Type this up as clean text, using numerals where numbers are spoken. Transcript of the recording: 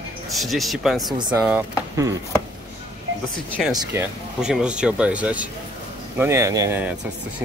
30 pensów za dosyć ciężkie. Później możecie obejrzeć. No nie, nie, nie, nie, coś.